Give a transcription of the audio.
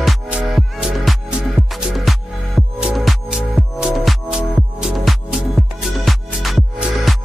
(no speech)